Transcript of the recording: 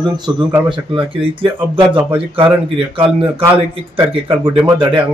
अजून सोदून काडपाक शकना कितें इतले अपघात जावपाचें कारण कितें. काल 1 तारखेक काल गुड्डेमा धाडे हांगा.